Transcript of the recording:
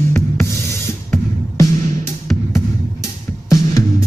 (no speech)